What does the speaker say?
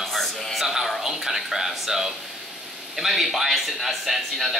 Somehow our own kind of craft. So it might be biased in that sense, you know, that.